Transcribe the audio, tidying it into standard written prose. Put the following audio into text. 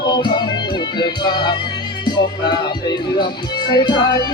เบาเธอฟัง บ่กล้าไปเอื้อมใส่ไผ